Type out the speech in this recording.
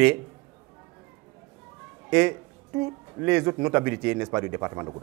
Et toutes les autres notabilités, n'est-ce pas, du département de Goudomp.